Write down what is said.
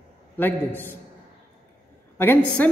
Like this. Again same.